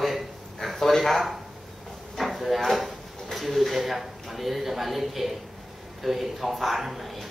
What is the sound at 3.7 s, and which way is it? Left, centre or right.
Music, centre.